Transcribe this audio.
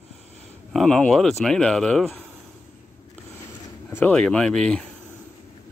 I don't know what it's made out of. I feel like it might be.